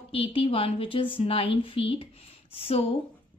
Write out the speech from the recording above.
81, which is 9 feet. So